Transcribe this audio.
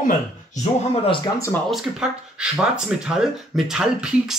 So haben wir das Ganze mal ausgepackt. Schwarzmetall, Metallpeaks.